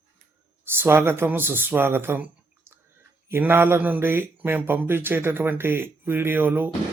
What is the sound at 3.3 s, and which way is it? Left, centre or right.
Speech, right.